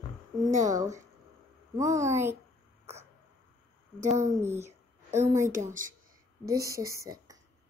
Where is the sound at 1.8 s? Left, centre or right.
Centre.